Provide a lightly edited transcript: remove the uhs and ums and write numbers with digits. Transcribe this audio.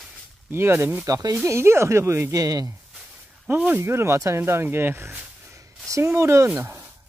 이해가 됩니까? 이게 어려워요, 이게. 이거를 맞춰낸다는 게, 식물은.